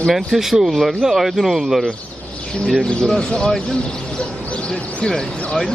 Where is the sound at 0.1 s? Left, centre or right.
Centre.